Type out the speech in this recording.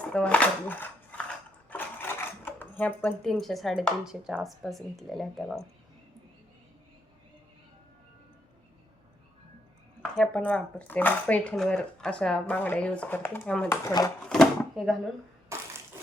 वापरली. ह्या पण 300 350च्या आसपास घेतलेल्या होत्या बघा. ह्या पण वापरते मी पैठणीवर अशा बांगड्या यूज करते. ह्यामध्ये थोडं हे घालून.